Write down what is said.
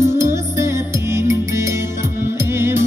Hứa sẽ tìm về tặng em.